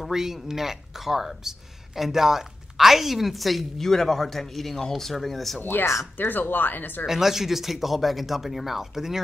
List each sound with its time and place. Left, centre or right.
0.0 s speech: centre
5.6 s speech: left
7.1 s speech: centre